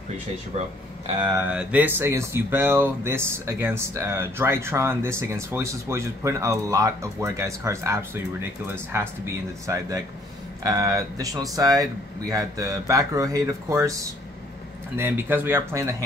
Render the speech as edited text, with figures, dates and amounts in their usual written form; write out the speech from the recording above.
Appreciate you, bro. This against Yubel, this against Drytron, this against Voiceless Boy. Just putting a lot of Word Guys cards, absolutely ridiculous. Has to be in the side deck. Additional side, we had the back row hate, of course. And then because we are playing the